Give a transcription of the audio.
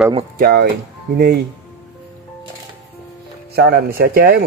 Lượng mặt trời mini. Sau này mình sẽ chế.